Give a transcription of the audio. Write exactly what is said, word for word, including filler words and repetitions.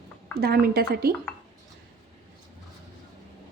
दहा मिनटासाठी.